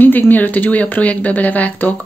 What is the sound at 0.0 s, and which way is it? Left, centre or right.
Speech, left.